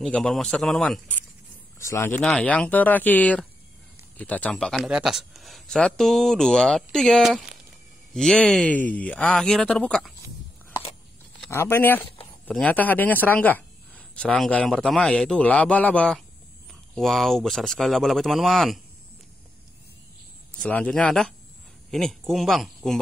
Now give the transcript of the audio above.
Ini gambar monster teman-teman. Selanjutnya yang terakhir, kita campakkan dari atas. 1, 2, 3. Yeay, akhirnya terbuka. Apa ini ya? Ternyata hadiahnya serangga. Serangga yang pertama yaitu laba-laba. Wow, besar sekali laba-laba teman-teman. Selanjutnya ada ini kumbang.